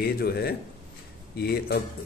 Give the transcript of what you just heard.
ये जो है ये अब।